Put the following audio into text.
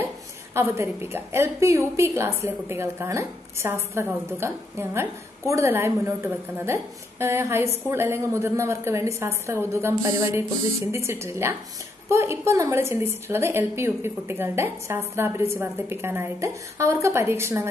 അവതരിപ്പിക്കുക. LP UP ക്ലാസ്സിലെ കുട്ടികൾക്കാണ് ശാസ്ത്ര കൗതുകം ഞങ്ങൾ കൂടുതലായി മുന്നോട്ട് വെക്കുന്നത്. ഹൈസ്കൂൾ അല്ലെങ്കിൽ മുതിർന്നവർക്ക് വേണ്ടി ശാസ്ത്ര കൗതുകം പരിപാടിയെക്കുറിച്ച് ചിന്തിച്ചിട്ടില്ല. അപ്പോൾ ഇപ്പോൾ നമ്മൾ ചിന്തിച്ചിട്ടുള്ളത് LP UP കുട്ടികളുടെ ശാസ്ത്രാഭിരുചി വർദ്ധിപ്പിക്കാനായിട്ട് അവർക്ക് പരീക്ഷണങ്ങൾ.